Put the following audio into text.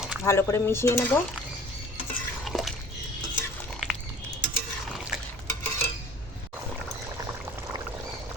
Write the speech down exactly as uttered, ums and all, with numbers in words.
ভালো করে মিশিয়ে নেব।